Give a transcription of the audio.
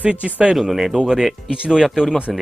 SH スタイルのね、動画で一度やっておりますんで、